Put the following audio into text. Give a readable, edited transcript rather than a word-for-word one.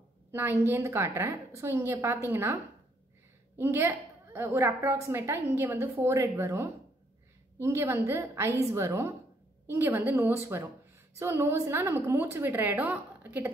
நான் இங்கேருந்து காட்டுறேன். ஸோ இங்கே பார்த்தீங்கன்னா இங்கே ஒரு அப்ராக்சிமேட்டாக இங்கே வந்து ஃபோர்ஹெட் வரும், இங்கே வந்து ஐஸ் வரும், இங்கே வந்து நோஸ் வரும். ஸோ நோஸ்னால் நமக்கு மூச்சு விடுற இடம். கிட்ட.